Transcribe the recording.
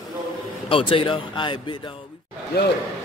Oh, take it off. All right, big dog. Yo.